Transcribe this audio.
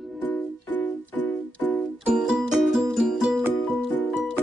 (no speech)